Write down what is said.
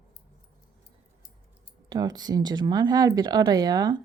4 zincirim var. Her bir araya.